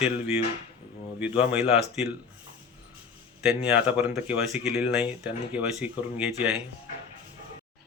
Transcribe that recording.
विधवा महिला असतील, त्यांनी आतापर्यंत KYC केलेली नाही, त्यांनी KYC करून घ्यायची आहे.